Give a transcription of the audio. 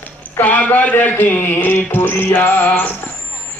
कागज की पुरिया।